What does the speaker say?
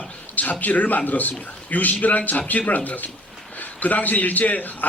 잡지를 만들었습니다. 유십이라는 잡지를 만들었습니다. 그 당시 일제